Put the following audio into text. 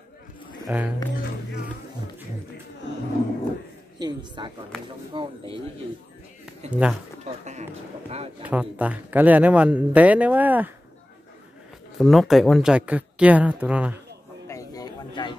À. Nè. Cho ta cái này nếu mà thế nữa mà tụi nó cái ôn chạy cái kia đó tụi nó nè.